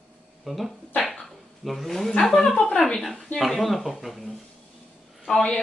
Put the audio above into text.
Prawda? Tak. Dobrze mówię? Albo na poprawinach, nie wiem. Albo na poprawinach. O, jest.